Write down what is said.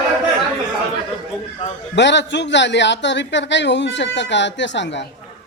बरं, चूक झाली, आता रिपेअर काही होऊ शकतं का ते सांगा.